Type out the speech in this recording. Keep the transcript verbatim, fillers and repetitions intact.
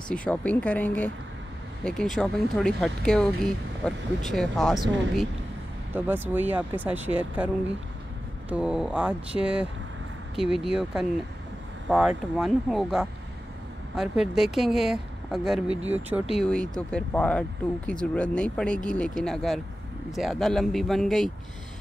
सी shopping करेंगे, लेकिन shopping थोड़ी हटके होगी और कुछ ख़ास होगी, तो बस वही आपके साथ शेयर करूँगी। तो आज की वीडियो का पार्ट वन होगा और फिर देखेंगे, अगर वीडियो छोटी हुई तो फिर पार्ट टू की ज़रूरत नहीं पड़ेगी, लेकिन अगर ज़्यादा लंबी बन गई।